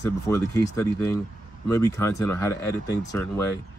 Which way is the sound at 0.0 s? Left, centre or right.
Centre.